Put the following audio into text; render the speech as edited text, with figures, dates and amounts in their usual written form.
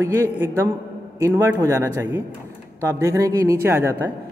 तो ये एकदम इन्वर्ट हो जाना चाहिए। तो आप देख रहे हैं कि नीचे आ जाता है।